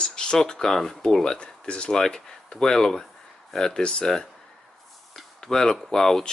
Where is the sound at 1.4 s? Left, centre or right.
Left.